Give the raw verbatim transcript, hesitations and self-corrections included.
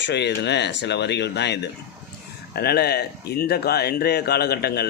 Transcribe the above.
எழுதின சில வரிகள் தான் இது. அதனால் இந்த கா இன்றைய காலகட்டங்கள்.